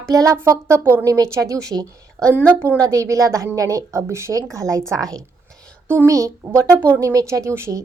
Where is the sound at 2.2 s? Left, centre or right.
Right.